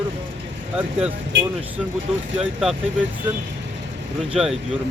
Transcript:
Herkes konuşsun, bu dosyayı takip etsin. Rica ediyorum.